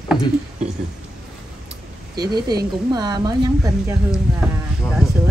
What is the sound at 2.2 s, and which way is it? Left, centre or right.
A woman's voice, centre.